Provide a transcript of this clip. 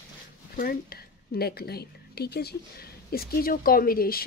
Front neck line, ठीक है जी। इसकी जो कॉम्बिनेशन।